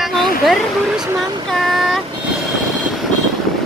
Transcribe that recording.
Mau berburu semangka.